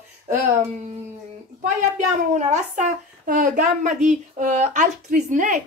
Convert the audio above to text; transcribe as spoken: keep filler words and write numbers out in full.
Um, poi abbiamo una vasta uh, gamma di uh, altri snack.